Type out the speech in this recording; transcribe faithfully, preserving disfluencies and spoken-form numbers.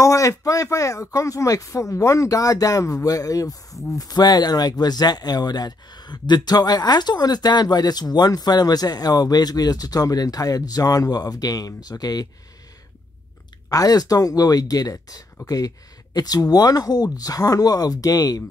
Oh, it's funny, funny. It comes from like one goddamn thread and like Reset era that the to- I, I just don't understand why this one thread and Reset era basically just determined the entire genre of games. Okay, I just don't really get it. Okay, it's one whole genre of game.